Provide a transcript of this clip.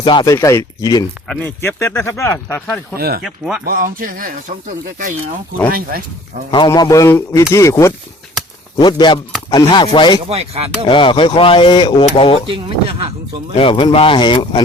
ซาใส่ใกล้ขี้ดิน อันนี้เก็บเต็ดนะครับเด้อ ถ้าข้าขุดเก็บหัว บ่เอาเช่ใช่สองต้นใกล้ๆ เอาขุดให้ไป เฮามาเบิ่งวิธีขุด ขุดแบบอันฮากฝอย ก็บ่ให้ขาดเด้อ เออ ค่อยๆ โอบเอา จริงมันจะหักสม เออ เพิ่นว่าให้อัน